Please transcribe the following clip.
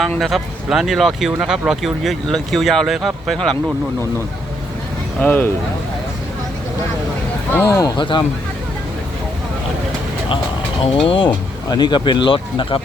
นะครับร้านนี้รอคิวนะครับ รอคิวเยอะคิวยาวเลยครับ ไปข้างหลังนู่นนู่นนู่นนู่น เออ โอ้เขาทำ โอ้ อันนี้ก็เป็นรถนะครับ